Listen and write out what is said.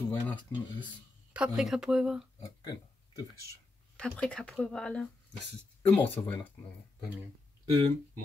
Zu Weihnachten ist Paprikapulver. Ah, genau, du weißt schon. Paprikapulver alle. Das ist immer zu Weihnachten bei mir. Immer.